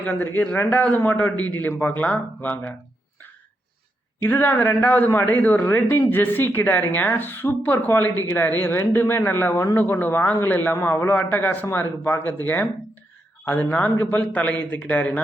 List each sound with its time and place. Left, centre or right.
0.0 s a man's voice: left
4.2 s a man's voice: left